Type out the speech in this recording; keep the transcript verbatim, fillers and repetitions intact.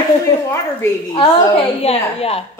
Actually a water baby. Oh, okay, so, yeah, yeah.